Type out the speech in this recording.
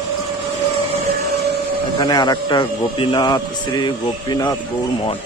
এখানে আর একটা গোপীনাথ, শ্রী গোপীনাথ গৌর মঠ।